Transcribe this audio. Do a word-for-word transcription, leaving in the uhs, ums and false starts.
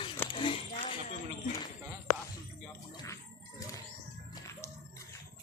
Kape mo na kita, taas ng gyapon.